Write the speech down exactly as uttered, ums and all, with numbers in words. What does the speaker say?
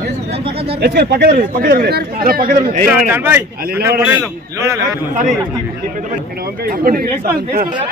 పక్క పక్క.